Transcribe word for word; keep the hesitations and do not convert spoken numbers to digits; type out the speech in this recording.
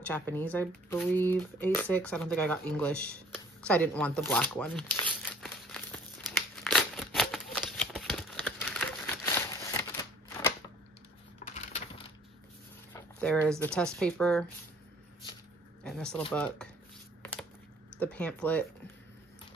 Japanese, I believe, A six. I don't think I got English because I didn't want the black one. There is the test paper and this little book, the pamphlet.